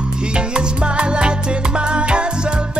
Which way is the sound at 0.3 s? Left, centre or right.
Right.